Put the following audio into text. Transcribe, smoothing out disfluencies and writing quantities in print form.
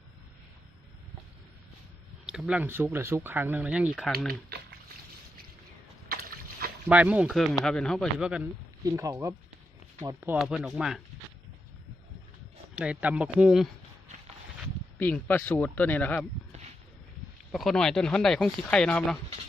กำลังสุกแล้วสุกข้างหนึ่งแล้วยังอีกข้างหนึ่ง บ่ายโมงครึ่งนะครับเดี๋ยวเขาก็สิพากันกินข้าวกับ หมอดพ่อเพิ่นออกมา ได้ตำบักฮุง ปิ้งปลาสูตรตัวนี้แหละครับ ปลาข้อหน่อยต้นฮอนไดของสีไข่นะครับเนาะ